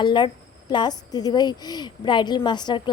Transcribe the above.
Parlour plus দিদিভাই bridal master.